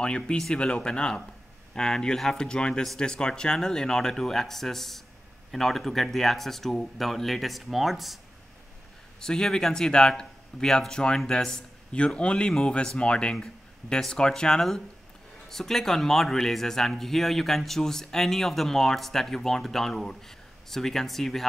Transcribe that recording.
On your PC will open up, and you'll have to join this Discord channel in order to get the access to the latest mods. So here we can see that we have joined this Your Only Move is Modding Discord channel. So click on mod releases, and here you can choose any of the mods that you want to download. So we can see we